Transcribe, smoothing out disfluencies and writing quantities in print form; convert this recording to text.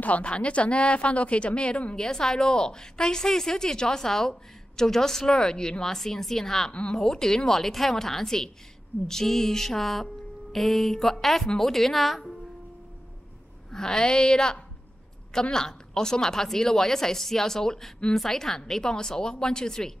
堂彈一陣呢，返到屋企就咩都唔記得晒咯。第四小節左手做咗 slur 圓滑線先嚇，唔好短喎。你聽我彈一次，G sharp A 個 F 唔好短啦，係啦。咁嗱，我數埋拍子咯喎，一齊試下數，唔使彈，你幫我數啊，one two three。